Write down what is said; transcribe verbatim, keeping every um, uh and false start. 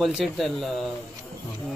Palshet.